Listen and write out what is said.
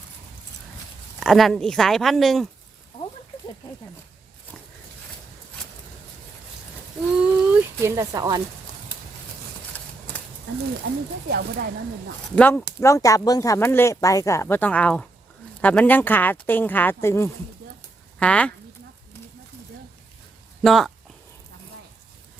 อันนั้นอีกสายพันธุ์หนึ่ง โอ้มันคือเกิดใกล้กันอุ้ยเห็นแต่สะออน อันนี้ก็เสียวบ่ได้เนาะนิดเนาะ ลองจับเบิ่งถ้ามันเละไปก็บ่ต้องเอา ถ้ามันยังขาเต็งขาตึงหาเนาะ